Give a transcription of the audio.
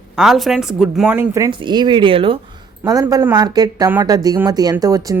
All friends, good morning friends. ఈ వీడియోలో Madanapalle market టమాటా దిగుమతి ఎంత వచ్చింది?